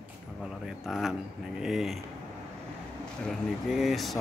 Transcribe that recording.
Koloretan niki. Terus niki.